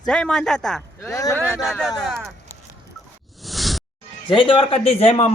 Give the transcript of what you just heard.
જય માંધાતા, જય દ્વારકાધીશ, જય મા.